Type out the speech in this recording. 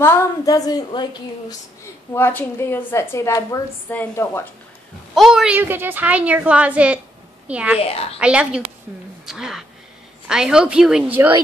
Mom doesn't like you watching videos that say bad words, then don't watch them. Or you could just hide in your closet. Yeah. Yeah. I love you. I hope you enjoyed.